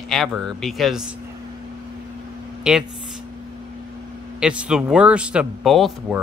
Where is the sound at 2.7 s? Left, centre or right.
Centre.